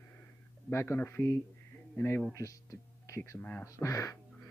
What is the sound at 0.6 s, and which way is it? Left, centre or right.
Speech, left.